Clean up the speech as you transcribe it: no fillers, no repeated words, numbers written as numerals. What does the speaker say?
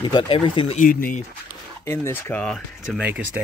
You've got everything that you'd need in this car to make a stay.